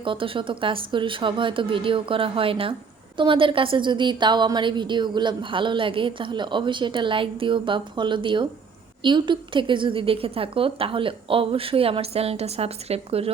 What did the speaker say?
কত শত কাজ করি, সব হয়তো ভিডিও করা হয় না। তোমাদের কাছে যদি তাও আমার এই ভিডিওগুলো ভালো লাগে তাহলে অবশ্যই এটা লাইক দিও বা ফলো দিও। ইউটিউব থেকে যদি দেখে থাকো তাহলে অবশ্যই আমার চ্যানেলটা সাবস্ক্রাইব করো।